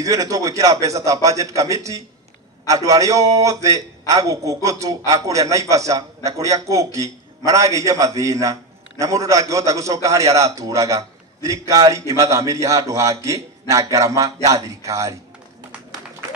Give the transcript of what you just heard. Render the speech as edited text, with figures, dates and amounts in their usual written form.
Ithuĩ nĩ tũgwĩkĩra mbeca ta budget committee, andũ arĩa othe a gũkũ Ngũtũ, a kũrĩa Naivasha na kũrĩa kũngĩ maragĩire mathĩna na mũndũ ndangĩhota gũcoka harĩa aratũraga, thirikari ĩmathamĩrie handũ hangĩ na ngarama ya thirikari.